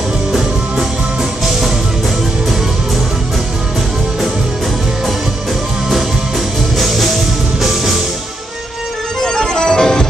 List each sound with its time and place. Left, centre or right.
0.3 s music: centre
6.8 s music: centre
9.2 s music: centre